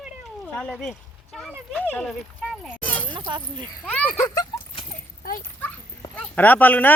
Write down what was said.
రా పాల్గొనా.